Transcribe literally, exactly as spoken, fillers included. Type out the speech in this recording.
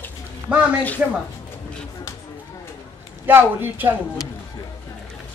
Maame ntoma yɛ a wɔde twa ne mu.